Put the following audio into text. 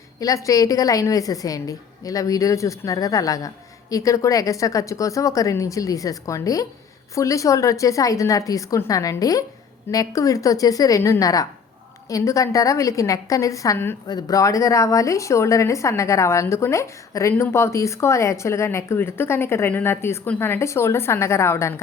ఇలా స్ట్రైట్గా లైన్ వేసేసేయండి. ఇలా వీడియోలో చూస్తున్నారు కదా అలాగా. ఇక్కడ కూడా ఎగస్ట్రా ఖర్చు కోసం ఒక 2 ఇంచులు తీసేసుకోండి. ఫుల్ షోల్డర్ వచ్చేసి 5.5 తీసుకుంటున్నానండి. నెక్ విడత వచ్చేసి 2.5. ఎందుకంటారా, వీళ్ళకి నెక్ అనేది బ్రాడ్గా రావాలి, షోల్డర్ అనేది సన్నగా రావాలి. అందుకనే 2.25 తీసుకోవాలి యాక్చువల్గా నెక్ విడుతూ. కానీ ఇక్కడ 2.5 తీసుకుంటున్నానంటే షోల్డర్ సన్నగా రావడానికి.